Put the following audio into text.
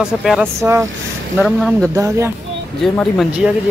सा प्यारा सा नरम नरम गद्दा आ गया। ये हमारी मंजी आ गई।